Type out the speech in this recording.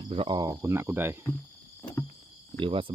รอคุณนะกุได หรือว่า